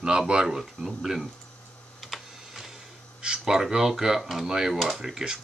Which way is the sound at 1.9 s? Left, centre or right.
Centre.